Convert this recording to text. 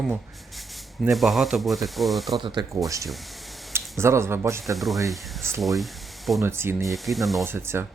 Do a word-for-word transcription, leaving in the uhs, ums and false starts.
Небагато будете тратити коштів. Зараз ви бачите другий слой повноцінний, який наноситься.